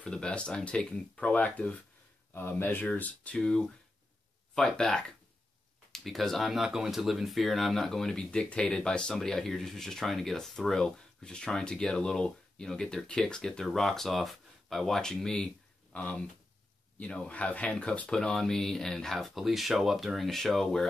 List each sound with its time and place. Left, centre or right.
0.1 s speech: left
2.3 s speech: left
3.3 s speech: centre
6.5 s speech: centre
15.9 s speech: left
17.3 s speech: left
18.1 s speech: centre